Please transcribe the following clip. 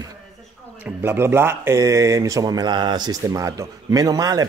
Bla bla bla, e insomma me l'ha sistemato. Meno male.